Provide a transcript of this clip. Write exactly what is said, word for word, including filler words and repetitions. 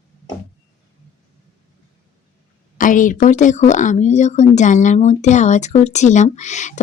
আর এরপর দেখো, আমিও যখন জানলার মধ্যে আওয়াজ করছিলাম।